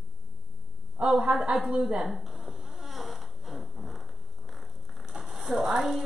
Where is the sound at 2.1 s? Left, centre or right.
Centre.